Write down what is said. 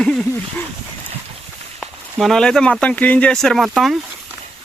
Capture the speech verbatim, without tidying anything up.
మన వాళ్ళైతే మొత్తం క్లీన్ చేస్తారు మొత్తం.